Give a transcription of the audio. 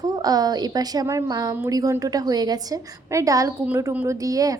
এপাশে আমার মুড়ি ঘন্টটা হয়ে গেছে, মানে ডাল কুমড়ো টুমড়ো দিয়ে।